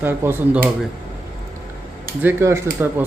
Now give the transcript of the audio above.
তার পছন্দ হবে, যে কেউ আসলে তার।